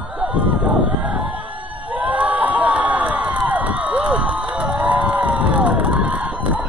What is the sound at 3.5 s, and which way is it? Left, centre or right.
Crowd, right.